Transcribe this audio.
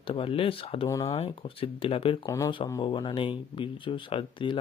পারলে সাধনায় সিদ্ধিলাভের কোনো সম্ভাবনা নেই। বীর্য সিদ্ধি।